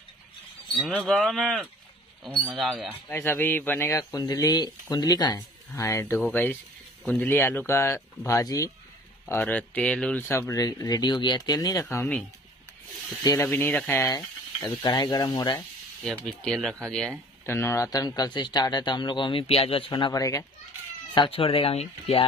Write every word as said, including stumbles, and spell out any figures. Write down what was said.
Mummy गरम है, ओ मजा आ गया। गाइस अभी बनेगा कुंदली। कुंदली कहाँ है? हाँ देखो गाइस कुंदली आलू का भाजी और तेल उल सब रे, रेडी हो गया। तेल नहीं रखा हमें, तो तेल अभी नहीं रखा है, अभी कढ़ाई गर्म हो रहा है, ये अभी तेल रखा गया है। तो नवरात्र कल से स्टार्ट है, तो हम लोग को हमें प्याज व्याज छोड़ना पड़ेगा, सब छोड़ देगा हमें प्याज।